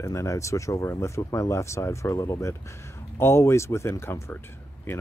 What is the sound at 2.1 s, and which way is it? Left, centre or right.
Speech, left.